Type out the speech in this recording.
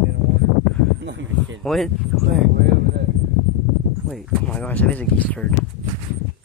What? Where? Way over there. Wait, oh my gosh, that is a geese turd.